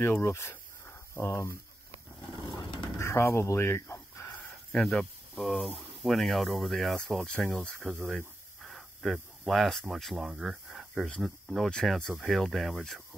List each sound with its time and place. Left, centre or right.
0.0 s speech: left
3.0 s a sound: left
4.7 s speech: centre
7.2 s speech: centre
7.8 s speech: centre
8.6 s a sound: centre
9.5 s speech: centre
10.2 s speech: centre